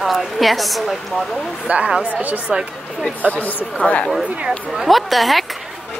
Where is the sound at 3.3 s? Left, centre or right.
Left.